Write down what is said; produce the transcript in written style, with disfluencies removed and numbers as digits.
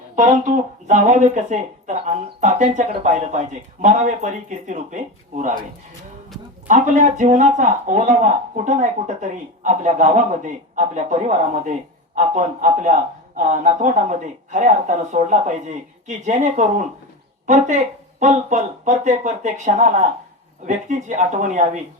परंतु जावावे कसे, तर तात्यांच्याकडे पाहिलं पाहिजे. मरावे परी कीर्तिरूपे उरावे. आपल्या जीवनाचा ओलावा कुठं नाही कुठं तरी आपल्या गावामध्ये, आपल्या परिवारामध्ये, आपण आपल्या नातवंडामध्ये खऱ्या अर्थानं सोडला पाहिजे की जेणेकरून प्रत्येक पल पल, प्रत्येक प्रत्येक क्षणाला व्यक्तीची आठवण यावी.